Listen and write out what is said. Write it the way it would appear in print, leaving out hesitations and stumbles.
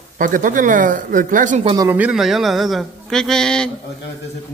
Para que toquen el claxon cuando lo miren allá en la esa.